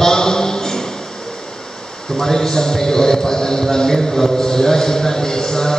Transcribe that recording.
Kemarin disampaikan oleh Pak Danramil melalui saya, kita desa